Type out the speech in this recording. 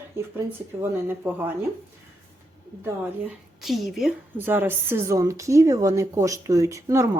І, в принципі, вони непогані. Далі ківі. Зараз сезон ківі, вони коштують нормально.